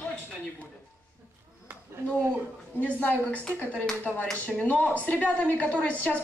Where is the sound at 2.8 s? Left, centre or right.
Left.